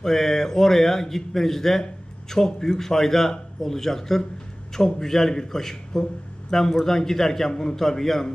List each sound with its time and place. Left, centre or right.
0.0 s a man's voice: centre